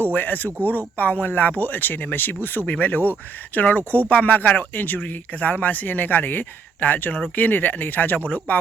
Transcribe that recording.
ဝဲအစုကိုတို့ပါဝင်လာဖို့အခြေအနေမရှိဘူးဆိုပေမဲ့လို့ကျွန်တော်တို့ခိုးပါမကတော့ injury ကစားသမားစာရင်းတွေကနေဒါကျွန်တော်တို့ကင်းနေတဲ့အနေအထားကြောင့်မလို့ပါ